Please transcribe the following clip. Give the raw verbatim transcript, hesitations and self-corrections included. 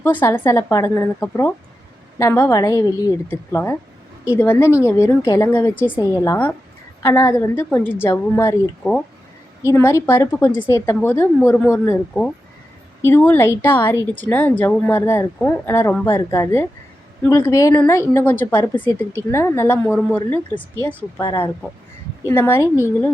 இப்போது சலசலப்பு அடங்கினதுக்கப்புறம் நம்ம வடையை வெளியே எடுத்துக்கலாம். இது வந்து நீங்கள் வெறும் கிழங்க வச்சே செய்யலாம். ஆனால் அது வந்து கொஞ்சம் ஜவ்வு மாதிரி இருக்கும். இது மாதிரி பருப்பு கொஞ்சம் சேர்த்தும் போது மொறு மொறுன்னு இருக்கும். இதுவும் லைட்டாக ஆறிடுச்சுன்னா ஜவ்வு மாதிரி தான் இருக்கும், ஆனால் ரொம்ப இருக்காது. உங்களுக்கு வேணும்னா இன்னும் கொஞ்சம் பருப்பு சேர்த்துக்கிட்டிங்கன்னா நல்லா மொறு மொறுன்னு கிறிஸ்பியாக சூப்பராக இருக்கும். இந்த மாதிரி நீங்களும்.